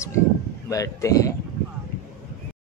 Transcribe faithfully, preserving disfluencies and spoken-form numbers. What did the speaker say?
इसमें बैठते हैं।